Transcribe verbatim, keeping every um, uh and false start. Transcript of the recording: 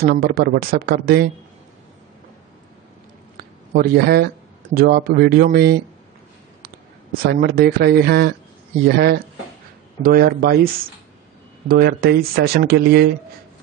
Number पर WhatsApp कर दें। और यह जो आप वीडियो में असाइनमेंट देख रहे हैं, यह दो हज़ार बाईस दो हज़ार तेईस सेशन के लिए।